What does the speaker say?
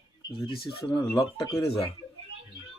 রিসিপশনের লকটা করে যা।